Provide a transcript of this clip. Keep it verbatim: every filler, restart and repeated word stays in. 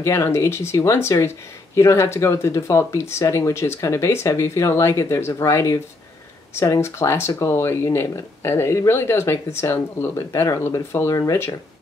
Again, on the H T C One series, you don't have to go with the default Beats setting, which is kind of bass heavy. If you don't like it, there's a variety of settings, classical, or you name it. And it really does make the sound a little bit better, a little bit fuller and richer.